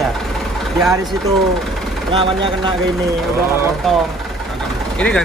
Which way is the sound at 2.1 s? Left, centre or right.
Right.